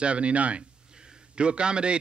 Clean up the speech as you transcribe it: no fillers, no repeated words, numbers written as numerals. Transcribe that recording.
79. To accommodate